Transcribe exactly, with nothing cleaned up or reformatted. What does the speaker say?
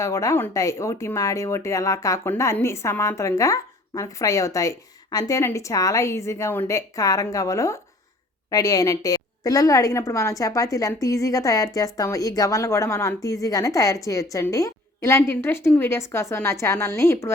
కూడా ఉంటాయి. ఒకటి మాడి ఒకటి అలా కాకుండా అన్నీ సమాంతరంగా మనకి ఫ్రై అవుతాయి. అంతేనండి, చాలా ఈజీగా ఉండే కారం గవ్వలు రెడీ అయినట్టే. పిల్లలు అడిగినప్పుడు మనం చపాతీలు ఎంత ఈజీగా తయారు చేస్తామో ఈ గవ్వలను కూడా మనం అంత ఈజీగానే తయారు చేయొచ్చండి. ఇలాంటి ఇంట్రెస్టింగ్ వీడియోస్ కోసం నా ఛానల్ని ఇప్పుడు.